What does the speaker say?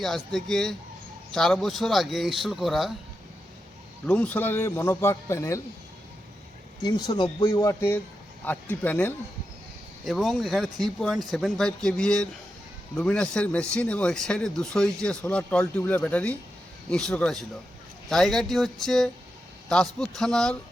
আজ থেকে 4 বছর আগে ইনস্টল করা লুম সোলারের মনোপার্ক প্যানেল, 390 ওয়াটের 8টি প্যানেল এবং এখানে 3.75 কেভিএর লুমিনাসের মেশিন এবং এক সাইডে 200 ইঞ্চের সোলার টল tubular battery install করা ছিল। জায়গাটি হচ্ছে দাসপুর থানার।